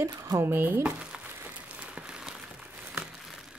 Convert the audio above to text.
Homemade.